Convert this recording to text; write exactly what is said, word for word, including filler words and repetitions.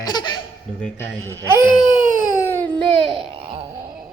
ดูใกล้ๆดูใกล้ๆ